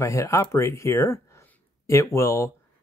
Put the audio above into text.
If I hit operate here, it will